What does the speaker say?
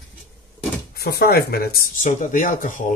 For 5 minutes so that the alcohol